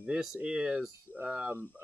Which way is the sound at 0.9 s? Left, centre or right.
Right.